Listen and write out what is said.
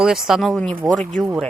Були встановлені бордюри.